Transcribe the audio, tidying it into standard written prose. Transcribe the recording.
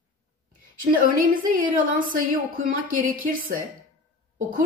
Şimdi örneğimizde yer alan sayıyı okumak gerekirse okur.